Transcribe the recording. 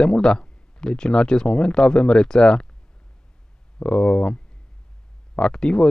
Sistemul, da. Deci în acest moment avem rețea activă.